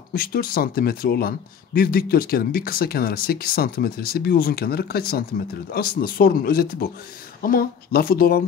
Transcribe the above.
64 santimetre olan bir dikdörtgenin bir kısa kenarı 8 santimetresi, bir uzun kenarı kaç santimetredir? Aslında sorunun özeti bu. Ama lafı dolandırmak.